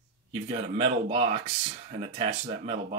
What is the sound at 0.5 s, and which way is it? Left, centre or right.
Speech, right.